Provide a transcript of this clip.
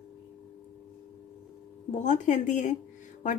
बहुत हेल्दी है। और।